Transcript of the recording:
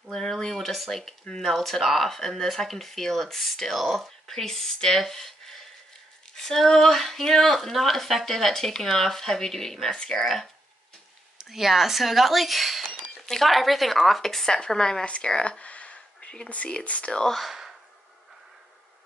Literally will just like melt it off. And this, I can feel it's still pretty stiff. So, you know, not effective at taking off heavy duty mascara. Yeah, so I got everything off except for my mascara. As you can see, it's still